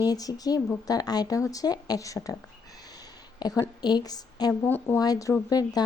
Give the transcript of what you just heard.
নিয়েছি কি ভোক্তার আয়টা হচ্ছে 100 টাকা। এখন এক্স এবং ওয়াই দ্রব্যের দাম।